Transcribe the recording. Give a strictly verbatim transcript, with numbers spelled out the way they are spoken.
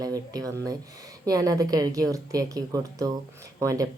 വെട്ടി വന്ന് ഞാനത് കഴുകി വൃത്തിയാക്കി കൊടുത്തു. ഓന്റെ.